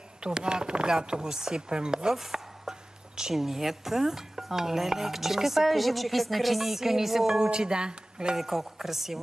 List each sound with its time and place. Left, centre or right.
0.2 s chopping: right
2.1 s chopping: centre
3.2 s speech: centre
7.3 s chopping: centre
8.4 s speech: centre